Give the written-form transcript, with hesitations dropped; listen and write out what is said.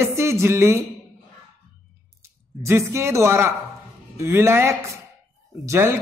ऐसी झिल्ली जिसके द्वारा विलायक जल।